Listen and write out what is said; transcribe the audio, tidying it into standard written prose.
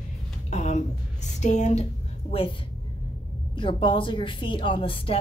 Stand with your balls of your feet on the step.